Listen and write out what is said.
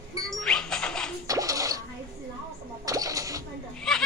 妈妈小孩子，然后什么东分西分的。